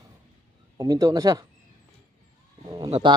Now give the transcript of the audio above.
Huminto na siya.